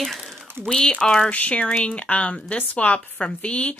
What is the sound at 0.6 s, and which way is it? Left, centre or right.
Speech, centre.